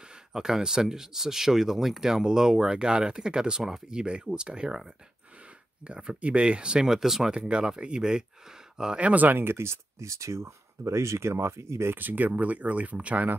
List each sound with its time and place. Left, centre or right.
0.0 s speech: centre
7.3 s speech: centre
9.0 s speech: right
11.9 s speech: right